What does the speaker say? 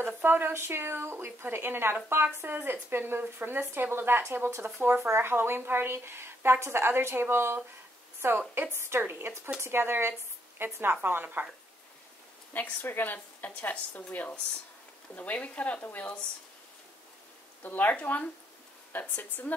The photo shoot, we put it in and out of boxes. It's been moved from this table to that table to the floor for our Halloween party, back to the other table. So it's sturdy. It's put together. It's not falling apart. Next, we're going to attach the wheels. And the way we cut out the wheels, the large one that sits in the